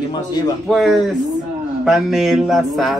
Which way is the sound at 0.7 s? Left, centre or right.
Centre.